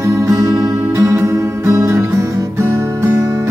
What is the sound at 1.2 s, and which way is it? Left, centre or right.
Music, right.